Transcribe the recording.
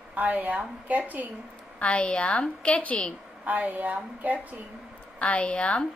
I am catching. I am catching. I am catching. I am.